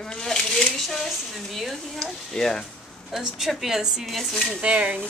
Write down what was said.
Remember that video you showed us of the view he had? Yeah. It was trippy how the CVS wasn't there and you